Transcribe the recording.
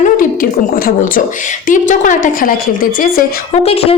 টিপকে এরকম কথা বলছো? টিপ যখন একটা খেলা খেলতে চেয়েছে ওকে খেলতে।